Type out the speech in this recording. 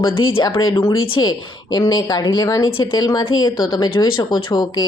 બધી જ આપણે ડુંગળી છે એમને કાઢી લેવાની છે તેલમાંથી. તો તમે જોઈ શકો છો કે.